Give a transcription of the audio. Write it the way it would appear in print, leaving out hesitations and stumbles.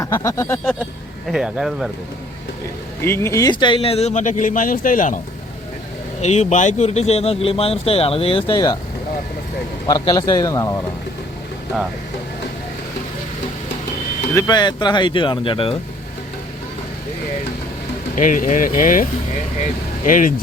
ഏയ്, അങ്ങനെയൊന്നും വരത്തില്ല. ഈ സ്റ്റൈലിന് ഇത് മറ്റേ കിളിമാനൂർ സ്റ്റൈലാണോ? ഈ ബൈക്ക് ഉരുട്ടി ചെയ്യുന്നത് കിളിമാനൂർ സ്റ്റൈലാണോ? ഇത് ഏത് സ്റ്റൈലാ? വർക്കല സ്റ്റൈലെന്നാണോ പറയുന്നത്? ആ, ഇതിപ്പോ എത്ര ഹൈറ്റ് കാണും ചേട്ടാ? ഇത് 7 7 7 7 ഇഞ്ച്.